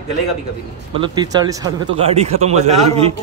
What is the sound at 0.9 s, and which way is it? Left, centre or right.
Speech, centre.